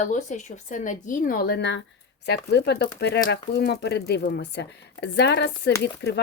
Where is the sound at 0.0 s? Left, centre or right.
Left.